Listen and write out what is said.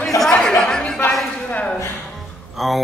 How many bodies you have? I don't.